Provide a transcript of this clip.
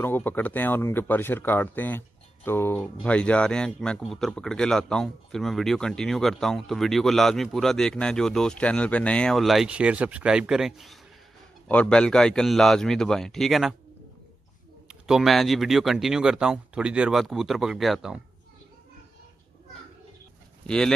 को पकड़ते हैं और उनके परशर काटते हैं। तो भाई जा रहे हैं, मैं कबूतर पकड़ के लाता हूँ, फिर मैं वीडियो कंटिन्यू करता हूँ। तो वीडियो को लाजमी पूरा देखना है। जो दोस्त चैनल पे नए हैं वो like share subscribe करें और बेल का आइकन लाजमी दबाएं, ठीक है ना। तो मैं जी वीडियो कंटिन्यू करता हूँ, थोड़ी देर बाद कबूतर पकड़ के आता हूँ। ये ले।